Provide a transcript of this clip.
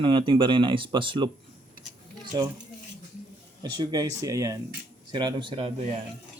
Ng ating barena is pasloop. So, as you guys see, ayan, siradong sirado yan.